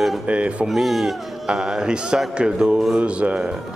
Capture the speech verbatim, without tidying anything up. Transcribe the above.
Uh, for me, uh, recycle those uh,